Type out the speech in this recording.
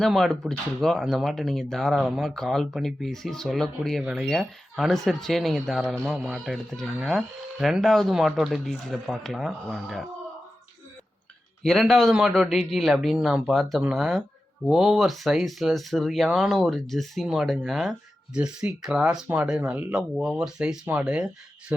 மாடு பிடிச்சிருக்கோ அந்த மாட்டை நீங்கள் தாராளமாக கால் பண்ணி பேசி சொல்லக்கூடிய விலையை அனுசரிச்சே நீங்கள் தாராளமாக மாட்டை எடுத்துக்கலாங்க. ரெண்டாவது மாட்டோட டீட்டெயிலை பார்க்கலாம் வாங்க. இரண்டாவது மாட்டோட டீட்டெயில் அப்படின்னு நாம் பார்த்தோம்னா, ஓவர் சைஸில் சரியான ஒரு ஜெஸ்ஸி மாடுங்க. ஜெஸ்ஸி கிராஸ் மாடு, நல்ல ஓவர் சைஸ் மாடு.